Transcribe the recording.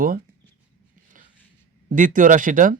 দ্বিতীয় রাশিটা।